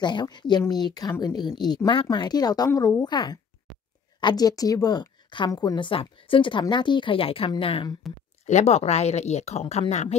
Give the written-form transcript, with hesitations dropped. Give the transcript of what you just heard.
แล้วยังมีคำอื่นๆ อีกมากมายที่เราต้องรู้ค่ะ Adjective คำคุณศัพท์ ซึ่งจะทำหน้าที่ขยายคำนาม และบอกรายละเอียดของคำนามให้